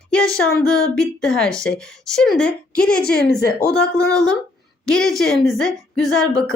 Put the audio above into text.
Yaşandı, bitti her şey. Şimdi geleceğimize odaklanalım. Geleceğimize güzel bakalım.